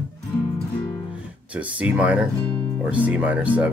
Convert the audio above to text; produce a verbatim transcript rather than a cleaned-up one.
to C minor or C minor seven.